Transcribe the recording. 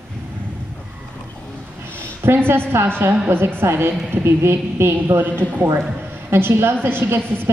Princess Tasha was excited to be being voted to court, and she loves that she gets to spend